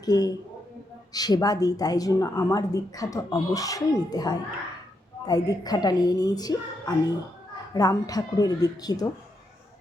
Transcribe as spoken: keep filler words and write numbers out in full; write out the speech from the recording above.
কে সেবা দিই, তাই জন্য আমার দীক্ষা তো অবশ্যই নিতে হয়। তাই দীক্ষাটা নিয়ে নিয়েছি আমি, রাম ঠাকুরের দীক্ষিত।